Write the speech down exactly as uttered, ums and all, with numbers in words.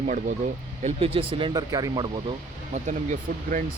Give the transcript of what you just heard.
ಮಾಡ್ಬೋದು, L P G cylinder carry ಮಾಡ್ಬೋದು. ಮತ್ತು ನಿಮಗೆ ಫುಡ್ ಗ್ರೈನ್ಸ್.